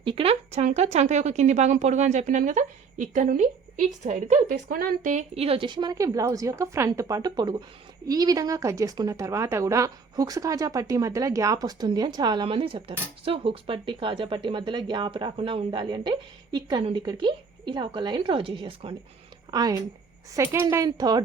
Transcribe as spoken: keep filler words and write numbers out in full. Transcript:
ఇక్కడ చంక చంక యొక్క కింది భాగం పొడుగు అని చెప్పినాను కదా, ఇక్కడ నుండి ఇటు సైడ్ కలిపేసుకోండి, అంతే. ఇది వచ్చేసి మనకి బ్లౌజ్ యొక్క ఫ్రంట్ పార్ట్ పొడుగు. ఈ విధంగా కట్ చేసుకున్న తర్వాత కూడా హుక్స్ కాజా పట్టీ మధ్యలో గ్యాప్ వస్తుంది అని చాలామంది చెప్తారు. సో హుక్స్ పట్టి కాజా పట్టి మధ్యలో గ్యాప్ రాకుండా ఉండాలి అంటే ఇక్కడ నుండి ఇక్కడికి ఇలా ఒక లైన్ డ్రా చేసేసుకోండి. And second and third.